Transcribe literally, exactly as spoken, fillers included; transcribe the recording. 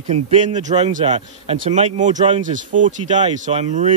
Can bin the drones out, and to make more drones is forty days, so I'm really